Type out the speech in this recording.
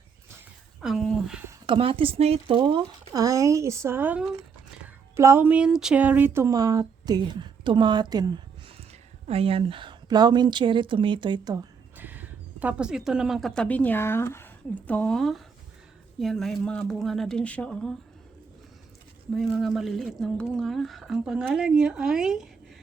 Ang kamatis na ito ay isang Plowman cherry tomatin. Ayan, Plowman cherry tomato ito. Tapos ito naman katabi niya, ito. Yan, may mga bunga na din siya, oh. May mga maliliit ng bunga. Ang pangalan niya ay